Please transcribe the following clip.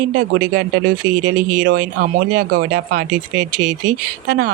Gudigantalu serial heroine Amulya Gowda participate చేసి తన.